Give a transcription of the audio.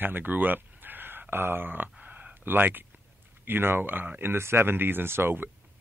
Kind of grew up like, in the 70s, and so.